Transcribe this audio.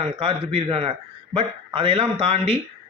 Car துப்பியிருக்காங்க. But அதையெல்லாம் தாண்டி.